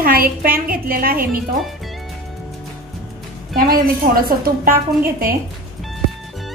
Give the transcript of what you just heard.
हा एक पॅन घेतलेला आहे मी तो, त्यामध्ये मी थोडंसं तूप टाकून घेते.